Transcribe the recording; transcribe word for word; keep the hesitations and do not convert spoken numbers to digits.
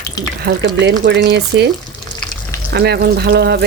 হালকা ব্লেন্ড করে নিয়েছি। আমি এখন ভালোভাবে।